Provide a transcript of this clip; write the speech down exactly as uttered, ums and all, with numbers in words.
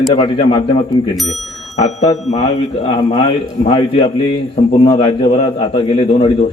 जनता पार्टीच्या माध्यमातून केली आहे. आत्ताच महाविक महा महायुती आपली संपूर्ण राज्यभरात आता गेले दोन अडीच वर्ष.